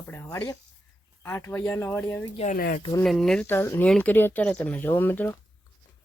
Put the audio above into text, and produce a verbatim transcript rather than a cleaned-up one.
આપણે વાડીએ આઠ વાગ્યાના વાડી આવી ગયા અને ઢોરને નીરતા નીણ કરી અત્યારે. તમે જુઓ મિત્રો.